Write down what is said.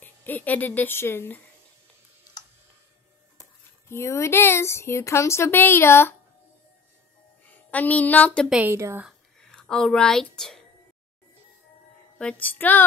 Edition. Here it is. Here comes the beta. I mean, not the beta. Alright. Let's go.